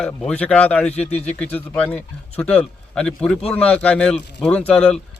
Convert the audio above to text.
भविष्यकाळात 250-300 किचचं पाणी सुटल आणि परिपूर्ण कॅनेल भरून चालल.